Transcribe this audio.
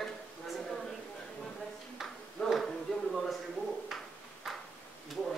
10.000, 15.000. No, 10 jam 15.000. Ibu.